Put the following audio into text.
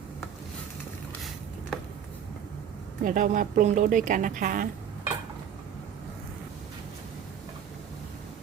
เดี๋ยวเรามาปรุงรสด้วยกันนะคะ